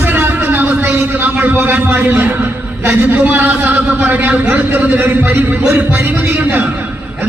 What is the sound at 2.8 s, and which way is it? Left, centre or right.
A man's voice, right.